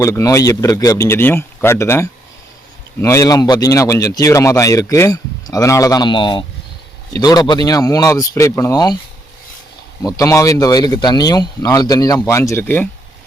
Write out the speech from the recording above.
உங்களுக்கு நோய் எப்படி இருக்குது அப்படிங்கிறதையும் காட்டுதேன். நோயெல்லாம் பார்த்திங்கன்னா கொஞ்சம் தீவிரமாக தான் இருக்குது. அதனால தான் நம்ம இதோட பார்த்திங்கன்னா மூணாவது ஸ்ப்ரே பண்ணுவோம். மொத்தமாகவே இந்த வயலுக்கு தண்ணியும் 4 தண்ணி தான் பாஞ்சிருக்கு.